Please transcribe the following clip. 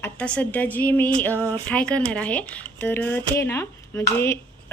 आता सध्या जी मी फ्राय करणार आहे तर ते ना म्हणजे.